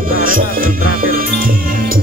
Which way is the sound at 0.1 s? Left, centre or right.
Right.